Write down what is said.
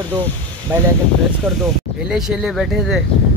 कर दो, bell icon press कर दो। वेले शेले बैठे थे।